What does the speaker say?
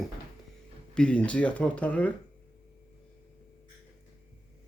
Birinci yataq otağı.